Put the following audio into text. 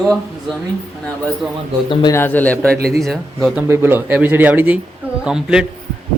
જમી અને આ બાજુ તો અમારે ગૌતમભાઈને આજે લેફ્ટ રાઈટ લીધી છે. ગૌતમભાઈ, બોલો, એબીસીડી આવડી ગઈ કમ્પ્લીટ?